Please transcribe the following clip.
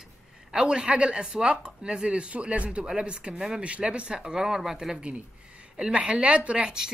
أول حاجة الأسواق، نازل السوق لازم تبقى لابس كمامه، مش لابسها غرامة 4000 جنيه. المحلات، رايح تشتري.